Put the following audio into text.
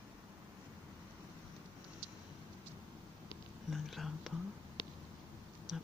Nad lampą. Na